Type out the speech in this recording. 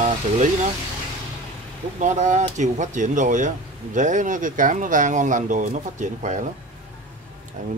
Xử lý nó. Lúc nó đã chịu phát triển rồi á, rễ nó, cái cám nó ra ngon lành rồi, nó phát triển khỏe lắm.